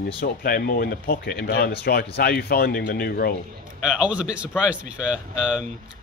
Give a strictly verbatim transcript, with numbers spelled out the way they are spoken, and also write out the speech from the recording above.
You're sort of playing more in the pocket, in behind Yeah. the strikers. How are you finding the new role? Uh, I was a bit surprised, to be fair. Um,